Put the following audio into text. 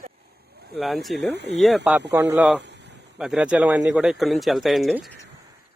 లాంచీలు ఇయే పాపికొండలో, భద్రాచలం అన్నీ కూడా ఇక్కడ నుంచి వెళ్తాయండి.